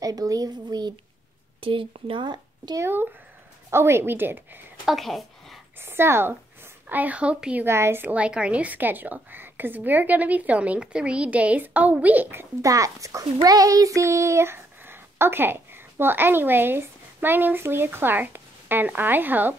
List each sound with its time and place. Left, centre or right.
0.0 s speech: right
2.2 s speech: right
2.8 s speech: right
4.8 s a sound: centre
5.8 s a woman's voice: right; by 7.6 s centre
7.6 s speech: right
8.0 s a woman's voice: centre
12.6 s a child's voice: right